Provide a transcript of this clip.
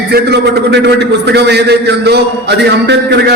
చేతిలో పట్టుకున్నటువంటి పుస్తకం ఏదైతే ఉందో అది అంబేద్కర్ గారి.